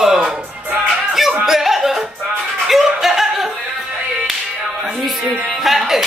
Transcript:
You better. You better. Hey.